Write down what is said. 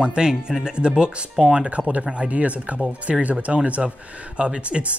One thing, and the book spawned a couple different ideas, a couple of theories of its own. It's